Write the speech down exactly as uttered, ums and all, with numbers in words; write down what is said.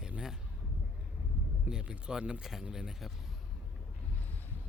เห็นไหมฮะ เนี่ยเป็นก้อนน้ำแข็งเลยนะครับ